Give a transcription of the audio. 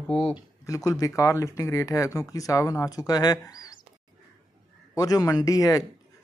वो बिल्कुल बेकार लिफ्टिंग रेट है, क्योंकि सावन आ चुका है। और जो मंडी है।